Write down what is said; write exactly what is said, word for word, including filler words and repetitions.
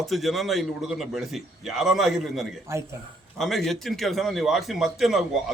ಹತ್ತು ಜನನ ಇಲ್ಲಿ ಹುಡುಗರನ್ನ ಬೆಳೆಸಿ, ಯಾರನ್ನಾಗಿರ್ಲಿ ನನಗೆ. ಆಯ್ತಣ್ಣ. ಆಮೇಲೆ ಹೆಚ್ಚಿನ ಕೆಲಸನ ನೀವು ಹಾಕ್ಸಿ ಮತ್ತೆ ನಾವು.